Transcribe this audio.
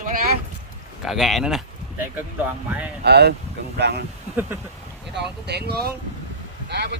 Cả ghẹ nữa nè. Chạy cân đoàn mày. Ừ, cân đoàn. Cái đoàn cũng tiện luôn.